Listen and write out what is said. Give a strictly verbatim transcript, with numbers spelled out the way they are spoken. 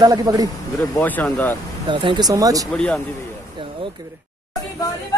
लगी पगड़ी? वीरे बहुत शानदार। Thank you so much. बढ़िया आंदी पई है। ओके वीरे।